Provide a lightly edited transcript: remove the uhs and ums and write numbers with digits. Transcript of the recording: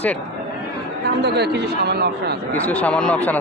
দাম তো কিছু সামান্য অপশন আছে। কিছু সামান্য অপশান।